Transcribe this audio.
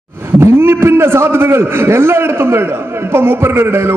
ഭിന്നിപ്പിന്റെ സാധ്യതകൾ എല്ലായിടത്തും തേടുക. ഇപ്പൊ മൂപ്പരുടെ ഒരു ഡയലോഗ്.